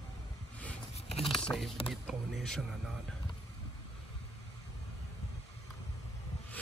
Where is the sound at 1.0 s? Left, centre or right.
Left.